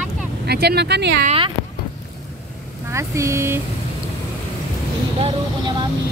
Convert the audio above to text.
Acen makan ya. Makasih. Ini baru punya mami.